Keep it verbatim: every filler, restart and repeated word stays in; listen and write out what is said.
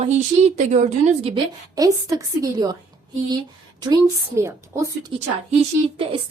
He, she, it'te gördüğünüz gibi S takısı geliyor. He drinks milk. O süt içer. He, she, it'te S.